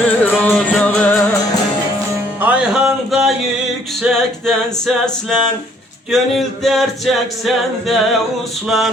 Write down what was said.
Ocağı. Ayhan da yüksekten seslen, gönül dert çeksen de uslan.